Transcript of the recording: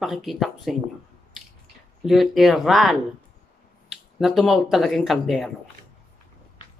Pakikita ko sa inyo. Literal na tumaob talaga yung kaldero.